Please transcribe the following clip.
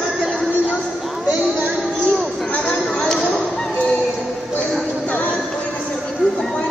Que los niños vengan y hagan algo, pueden pintar, pueden hacer dibujo, pueden